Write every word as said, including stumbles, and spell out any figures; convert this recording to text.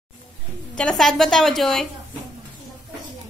ચલો, સાત બતાવો જોઈ.